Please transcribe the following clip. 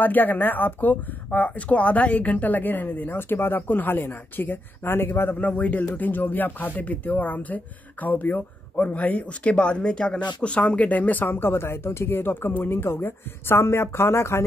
बाद क्या करना है आपको, इसको आधा एक घंटा लगे रहने देना है। उसके बाद आपको नहा लेना है, ठीक है। नहाने के बाद अपना वही डेली रूटीन जो भी आप खाते पीते हो आराम से खाओ पियो। और भाई उसके बाद में क्या करना है आपको, शाम के टाइम में, शाम का बता देता हूँ, ठीक है, ये तो आपका मॉर्निंग का हो गया। शाम में आप खाना खाने